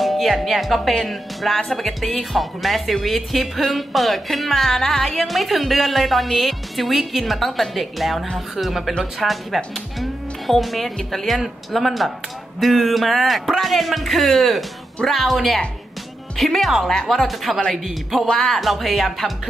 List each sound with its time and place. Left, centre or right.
0.0 s speech: centre
16.8 s speech: centre
17.1 s speech: centre